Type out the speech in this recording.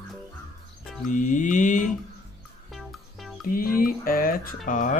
3 THREE।